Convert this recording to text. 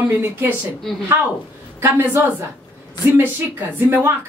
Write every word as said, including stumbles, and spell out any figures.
Communication. How? Kamezoza, zimeshika, zimewaka.